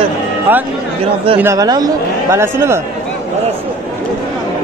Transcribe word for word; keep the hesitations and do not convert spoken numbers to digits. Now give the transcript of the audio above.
Ha? Yigirma bir. Ina balanmi? Balasi nima? Balasi.